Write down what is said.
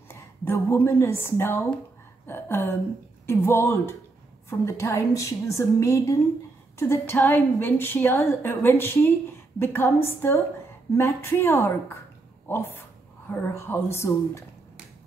The woman is now evolved from the time she was a maiden to the time when she becomes the matriarch of her household.